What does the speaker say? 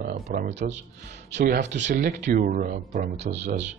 parameters. So you have to select your parameters as.